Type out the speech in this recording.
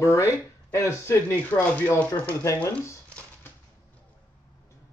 Bure and a Sidney Crosby Ultra for the Penguins.